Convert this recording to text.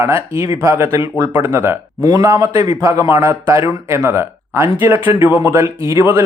ഈ വിഭാഗത്തിൽ ഉൾപ്പെടുന്നത്. മൂന്നാമത്തെ വിഭാഗമാണ് തരുൺ എന്നത്. 5 ലക്ഷം രൂപ മുതൽ 20